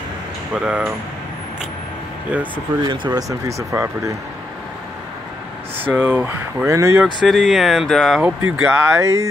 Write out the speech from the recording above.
But yeah, it's a pretty interesting piece of property. So we're in New York City, and I hope you guys